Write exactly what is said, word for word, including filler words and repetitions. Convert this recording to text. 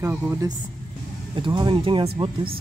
I'll go with this. I don't have anything else but this.